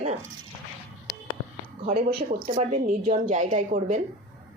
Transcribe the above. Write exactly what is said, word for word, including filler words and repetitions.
না? ঘরে বসে করতে পারবেন, নির্জন জায়গায় করবেন।